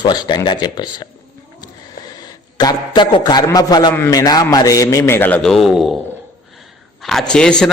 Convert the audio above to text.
స్పష్టంగా చెప్పేశాడు. కర్తకు కర్మఫలం మినా మరేమీ మిగలదు. ఆ చేసిన